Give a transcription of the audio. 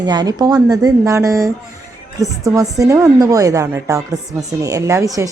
ഞാനിപ്പോൾ വന്നത് എന്താണ്, ക്രിസ്തുമസിന് വന്നു പോയതാണ് കേട്ടോ. ക്രിസ്മസിന് എല്ലാ വിശേഷ.